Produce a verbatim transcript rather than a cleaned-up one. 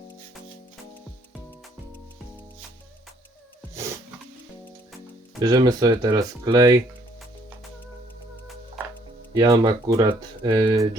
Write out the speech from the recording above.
Bierzemy sobie teraz klej. Ja mam akurat y,